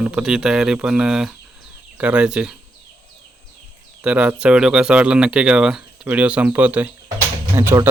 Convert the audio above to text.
गणपतीची तयारी पण करायची. तर आजचा व्हिडिओ कसा वाटला नक्की कळवा. व्हिडिओ संपवतो आहे आणि छोटा.